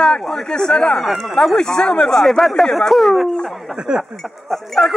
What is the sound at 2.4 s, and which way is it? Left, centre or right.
Speech, centre.